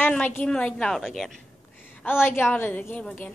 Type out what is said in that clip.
And my game lagged out again. I lagged out of the game again.